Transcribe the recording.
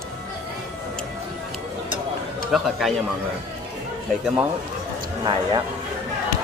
Rất là cay nha mọi người. Thì cái món này á.